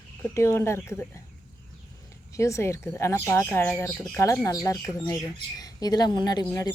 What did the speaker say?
குட்டியோண்டா இருக்குது, ஃப்யூஸ் ஆகிருக்குது. ஆனால் பார்க்க அழகாக இருக்குது. கலர் நல்லா இருக்குதுங்க. இதெல்லாம் முன்னாடி முன்னாடி.